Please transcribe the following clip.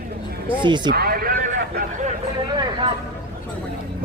40